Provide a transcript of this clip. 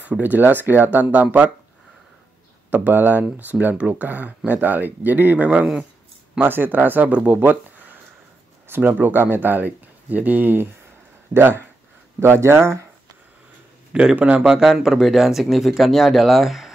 Udah jelas kelihatan tampak tebalan 90K metalik. Jadi memang masih terasa berbobot 90K metalik. Jadi dah, itu aja dari penampakan. Perbedaan signifikannya adalah